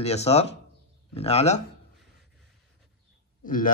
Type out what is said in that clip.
اليسار من أعلى.